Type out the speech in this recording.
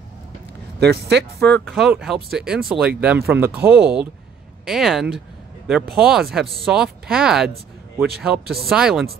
Their thick fur coat helps to insulate them from the cold, and their paws have soft pads which help to silence